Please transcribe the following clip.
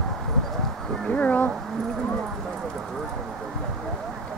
Good girl.